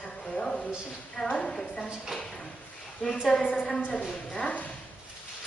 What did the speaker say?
찾고요. 우리 시편 139편 1절에서 3절입니다.